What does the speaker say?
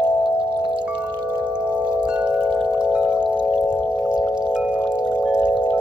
(no speech)